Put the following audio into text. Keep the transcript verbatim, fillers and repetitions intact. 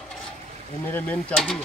ये मेरे मेन चाबी है।